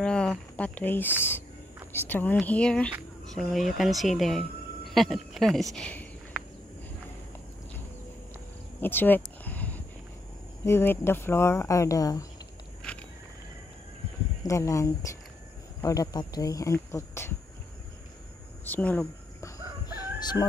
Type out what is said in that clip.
Pathways stone here, so you can see there. Guys, it's wet. We wet the floor or the land or the pathway and put small.